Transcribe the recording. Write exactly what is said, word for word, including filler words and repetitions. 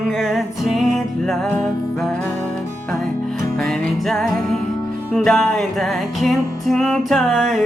อาทิตย์ลับฟ้า ไปภายในใจ ได้แต่คิดถึงเธอ。